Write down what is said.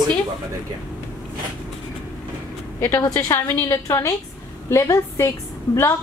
আপনাদেরকে। এটা হচ্ছে শারমিন electronics, level 6, block.